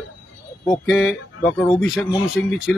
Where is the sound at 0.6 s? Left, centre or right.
Centre.